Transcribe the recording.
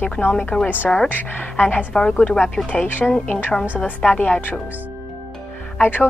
Economic research and has very good reputation in terms of the study I chose. I chose